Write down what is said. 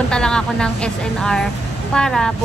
Punta lang ako ng SNR para